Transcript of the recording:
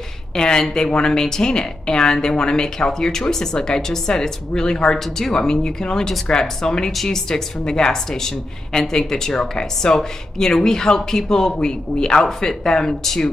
And they want to maintain it and they want to make healthier choices. Like I just said, it's really hard to do. I mean, you can only just grab so many cheese sticks from the gas station and think that you're okay. So, you know, we help people, we outfit them to